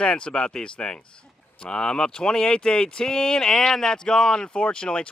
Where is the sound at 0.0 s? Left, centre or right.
Left.